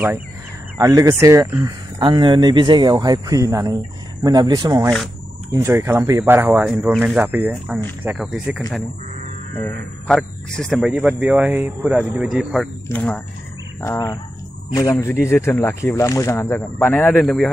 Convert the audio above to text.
आरो लोगोसे आङो नैबे जायगायावहाय फैनानै मोनाबिलि समावहाय इन्जय खालामफैयो, बारहावा इनभाइरनमेन्ट जाफैयो। आं जायगाखौ एसे खोन्थानि, पार्क सिस्टेम बायदि, बाट बेवहाय फुरा बिदि बायदि पार्क नङा। मोजां जुदि जोथोन लाखियोब्ला मोजाङानो जागोन। बानायना दोनदों बेवहाय।